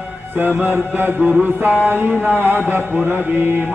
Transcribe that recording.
Samarth Guru Sainath Puravi.